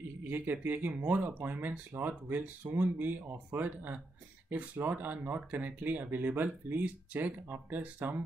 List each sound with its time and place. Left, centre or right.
0.2 s speech: right